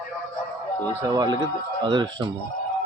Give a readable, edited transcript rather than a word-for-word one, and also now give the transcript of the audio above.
చూసే వాళ్ళకి అదృష్టము.